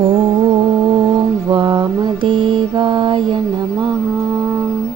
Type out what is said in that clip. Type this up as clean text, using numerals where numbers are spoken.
ॐ वामदेवाय नमः।